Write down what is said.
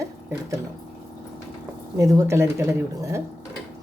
எடுத்துடலாம். மெதுவாக கிளறி கிளறி விடுங்க.